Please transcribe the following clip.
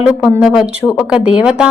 పొందవచ్చు. ఒక దేవత.